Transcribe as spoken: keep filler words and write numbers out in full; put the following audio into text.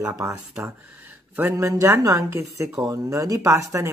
Pasta. Mangiando anche il secondo, di pasta ne.